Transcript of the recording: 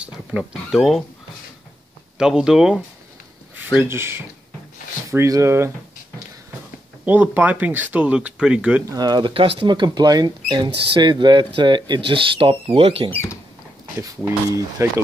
Open up the door, double door, fridge, freezer. All the piping still looks pretty good. The customer complained and said that it just stopped working. If we take a